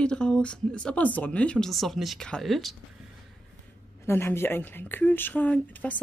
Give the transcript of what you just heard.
Draußen ist aber sonnig und es ist auch nicht kalt. Dann haben wir einen kleinen Kühlschrank mit Wasser.